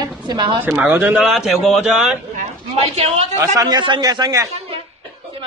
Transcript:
食埋佢。食埋嗰張得啦，嚼過嗰張。唔係嚼我。啊，新嘅新嘅新嘅。新嘅。